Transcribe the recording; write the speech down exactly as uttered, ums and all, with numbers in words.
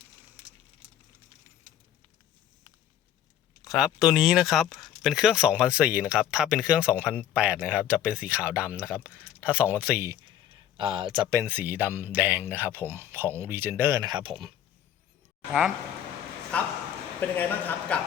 ครับตัวนี้นะครับเป็นเครื่อง สองพันสี่ นะครับ ถ้าเป็นเครื่อง สองพันแปด นะครับ จะเป็นสีขาวดำนะครับ ถ้า สองพันสี่ อ่าจะเป็นสีดำแดงนะครับผมของ Legender นะครับผม ครับ ครับ เป็นยังไงบ้างครับกับ